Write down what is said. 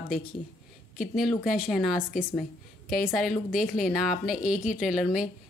देखिए कितने लुक हैं शहनाज के इसमें, कई सारे लुक देख लेना आपने एक ही ट्रेलर में।